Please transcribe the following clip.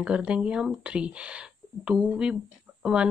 कर देंगे हम 3, 2 भी 1।